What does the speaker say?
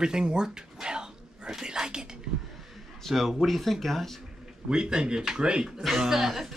Everything worked well, or if they like it. So what do you think, guys? We think it's great. This